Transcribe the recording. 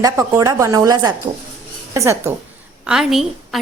पकोडा बनवला जातो आणि.